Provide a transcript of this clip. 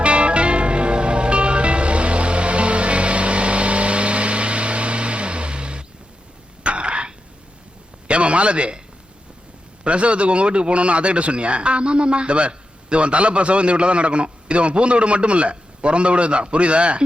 ஏமா மாலதி, பிரசவத்துக்கு உங்க வீட்டுக்கு போகணும்னு அதை கிட்ட சொன்னியா? ஆமா மாமா. இந்த பார், இது உன் தலை பிரசவம் இந்த வீட்டுல தான் நடக்கணும். இது உன் பூந்த வீடு மட்டும் இல்ல, பிறந்த வீடு தான், புரியுதா?